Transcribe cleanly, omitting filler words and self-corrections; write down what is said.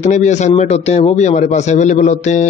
जितने भी असाइनमेंट होते हैं वो भी हमारे पास अवेलेबल होते हैं।